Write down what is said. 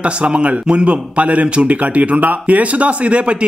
ശ്രമങ്ങൾ മുൻപും പലരും ചൂണ്ടിക്കാട്ടിയിട്ടുണ്ട്. യേശുദാസ് ഇതേപ്പറ്റി